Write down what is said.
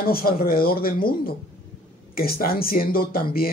Alrededor del mundo que están siendo también.